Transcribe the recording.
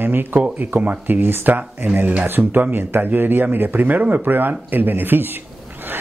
Y como activista en el asunto ambiental, yo diría, mire, primero me prueban el beneficio.